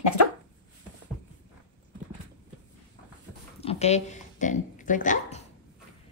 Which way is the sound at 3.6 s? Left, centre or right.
Left.